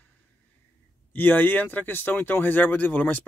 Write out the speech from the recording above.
E aí entra a questão, então, reserva de valor. Mas